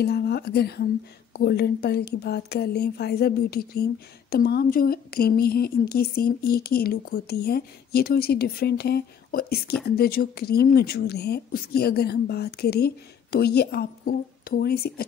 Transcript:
अलावा अगर हम गोल्डन पर्ल की बात कर लें, फ़ायज़ा ब्यूटी क्रीम, तमाम जो क्रीमें हैं इनकी सेम एक ही लुक होती है। ये थोड़ी सी डिफरेंट है और इसके अंदर जो क्रीम मौजूद है उसकी अगर हम बात करें तो ये आपको थोड़ी सी।